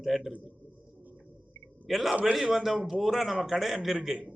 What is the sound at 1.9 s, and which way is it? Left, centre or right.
A man's voice, centre.